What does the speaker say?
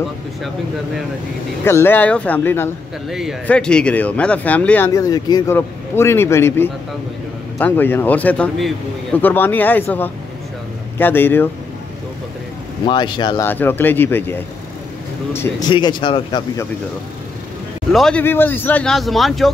بس شاپنگ کرنے آنا جی۔ کلے آئے ہو، فیملی نال؟ کلے ہی آئے۔ پھر ٹھیک رہے ہو۔ میں تو فیملی آندی ہے تو یقین کرو پوری نہیں پینی پی۔ تنگ ہوئی جانا۔ تنگ ہوئی جانا۔ اور صحتاں؟ گرمی بھی پوری ہے۔ کوئی قربانی ہے اس دفعہ؟ انشاءاللہ۔ کیا دے رہے ہو؟ دو بکرے۔ ماشاءاللہ، چلو کلیجی بھیجے آئے۔ ضرور۔ ٹھیک ہے، چلو شاپنگ شاپنگ کرو۔ لو جی ویورز، اس طرح جناب زمان چوک۔